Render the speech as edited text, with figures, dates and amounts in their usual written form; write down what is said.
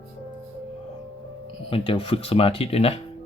มันจะฝึกสมาธิด้วยนะ